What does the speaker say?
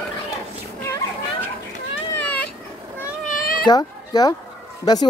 क्या क्या वैसी।